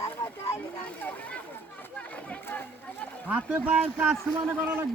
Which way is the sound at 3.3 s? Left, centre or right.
Right.